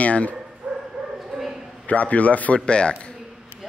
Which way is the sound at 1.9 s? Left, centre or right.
Left.